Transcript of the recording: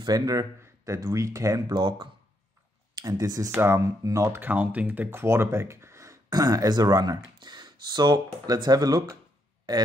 Defender that we can block, and this is not counting the quarterback as a runner. So let's have a look.